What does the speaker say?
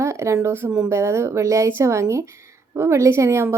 2 ദിവസം മുമ്പേ, അതായത് വെള്ളിയാഴ്ച വാങ്ങി. അപ്പോൾ വെള്ളി ശനിയാകുമ്പോൾ.